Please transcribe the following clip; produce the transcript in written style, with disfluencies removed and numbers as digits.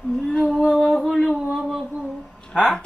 Luwaw ako, luwaw ako. Ha?